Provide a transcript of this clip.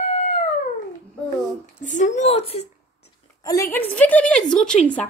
Złoty. Ale jak zwykle widać złoczyńca.